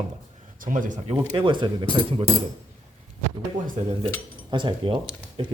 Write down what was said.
정말 죄송합니다. 요거 빼고 했어야 되는데 connecting bolt를 요거 빼고 했어야 되는데 다시 할게요. 이렇게.